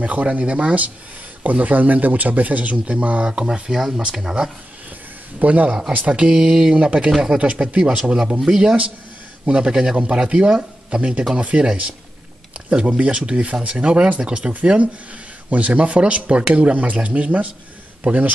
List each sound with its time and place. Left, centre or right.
0.0 s speech: right
2.8 s speech: right
5.4 s speech: right
7.1 s speech: centre; by 18.3 s right